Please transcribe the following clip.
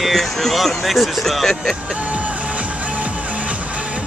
There's a lot of mixers though.